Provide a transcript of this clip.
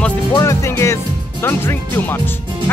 Most important thing is, don't drink too much.